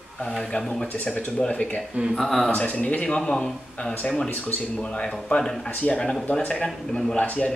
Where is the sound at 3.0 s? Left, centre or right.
Centre.